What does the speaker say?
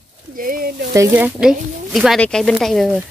Từ vô đi, đi qua đây cây bên đây mọi người.